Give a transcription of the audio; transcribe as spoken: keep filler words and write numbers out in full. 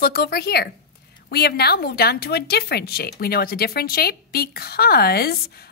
Look over here. We have now moved on to a different shape. We know it's a different shape because